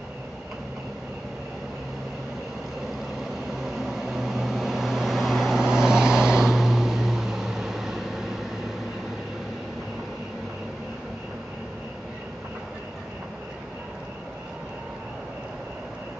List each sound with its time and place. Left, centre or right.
3.6 s vehicle: centre